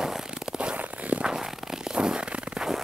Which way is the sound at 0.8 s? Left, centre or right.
Right.